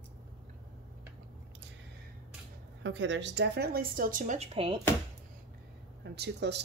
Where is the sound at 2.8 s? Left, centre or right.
Right.